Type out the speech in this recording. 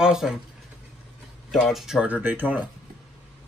Awesome Dodge Charger Daytona.